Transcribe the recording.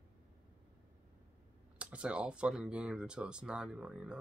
It's like all fun and games until it's not anymore, you know?